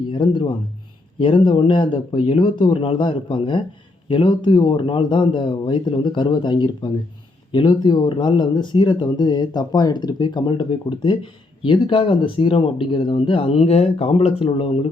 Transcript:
இறந்துருவாங்க. இறந்த உடனே அந்த இப்போ 71 நாள் தான் இருப்பாங்க. 71 நாள் தான் அந்த வயிற்றுல வந்து கருவை தாங்கியிருப்பாங்க. 71 நாளில் வந்து சீரத்தை வந்து தப்பாக எடுத்துகிட்டு போய் கமல்கிட்ட போய் கொடுத்து, எதுக்காக அந்த சீரம் அப்படிங்கிறத வந்து அங்கே காம்ப்ளெக்ஸில் உள்ளவங்களுக்கு.